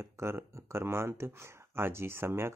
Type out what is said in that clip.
कर्मांत आजी सम्यक।